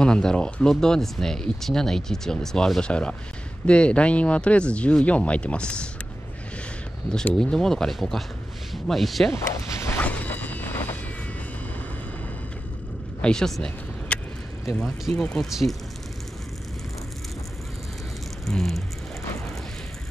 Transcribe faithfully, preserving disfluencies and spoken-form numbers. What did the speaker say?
うなんだろう。ロッドはですね、いちなないちいちよんです。ワールドシャウラー。で、ラインはとりあえずじゅうよん巻いてます。どうしよう、ウィンドモードからいこうか。まあ一緒やろ。あ、一緒っすね。で、巻き心地。うん。